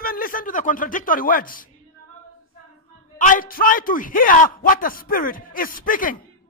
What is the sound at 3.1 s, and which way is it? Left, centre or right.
Speech, left.